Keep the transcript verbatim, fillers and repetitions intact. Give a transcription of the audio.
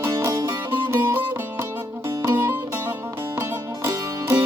(no speech)